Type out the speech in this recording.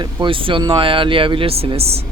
Pozisyonunu ayarlayabilirsiniz.